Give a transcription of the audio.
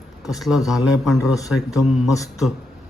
कसला झालाय पण रस्सा एकदम मस्त.